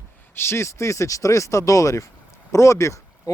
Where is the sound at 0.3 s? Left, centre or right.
Left.